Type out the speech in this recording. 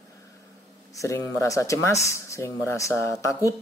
Sering merasa cemas, sering merasa takut.